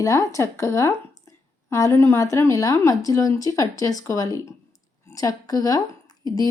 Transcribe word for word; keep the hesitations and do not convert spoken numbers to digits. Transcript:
ఇలా చక్కగా ఆలుని మాత్రం ఇలా మధ్యలోంచి కట్ చేసుకోవాలి చక్కగా. దీని.